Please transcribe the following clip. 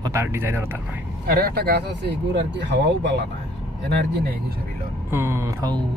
ওটার ডিজাইনের ওটা নয়। আর একটা গাছ আছে, এগুর আর কি হাওয়াও বালা নাই, এনার্জি নেই কি শরীরত। হাউ।